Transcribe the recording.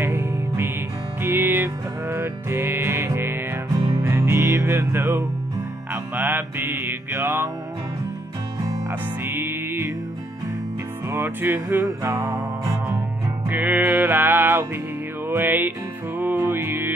Made me give a damn. And even though I might be gone, I'll see you before too long. Girl, I'll be waiting for you.